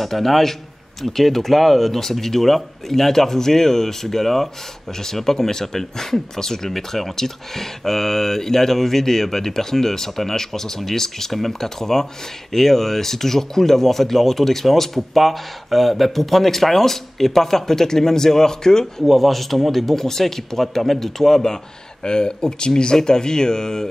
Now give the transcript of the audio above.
Certain âge. Ok, donc là, dans cette vidéo-là, il a interviewé ce gars-là, je sais même pas comment il s'appelle, de toute façon je le mettrai en titre. Il a interviewé des personnes de certain âge, je crois 70, jusqu'à même 80, et c'est toujours cool d'avoir en fait leur retour d'expérience pour pas, pour prendre l'expérience et pas faire peut-être les mêmes erreurs qu'eux, ou avoir justement des bons conseils qui pourra te permettre de toi, optimiser ta vie.